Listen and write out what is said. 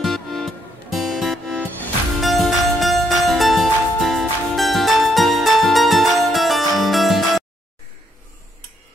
(no speech)